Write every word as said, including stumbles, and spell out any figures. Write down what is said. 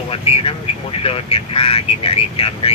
វទីហ្នឹងឈ្មោះសើចថាជាអ្នករៀបចំ។